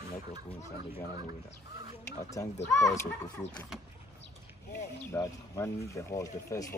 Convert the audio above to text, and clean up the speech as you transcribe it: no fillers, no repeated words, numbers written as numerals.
Nana Kwaku Nsa, the Ghana Mayweather. I thank the cause of Kofi Kofi that when the horse, the first horse.